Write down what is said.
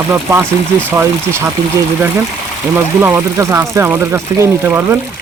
আপনার 5 ইঞ্চি, 6 ইঞ্চি, 7 ইঞ্চি। এই যে দেখেন, এই মাছগুলো আমাদের কাছে আছে, আমাদের কাছ থেকেই নিতে পারবেন।